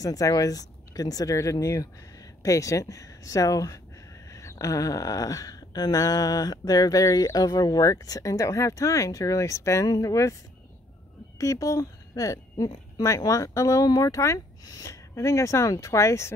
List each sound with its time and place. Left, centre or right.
0.0 s speech: left
11.3 s a woman's voice: left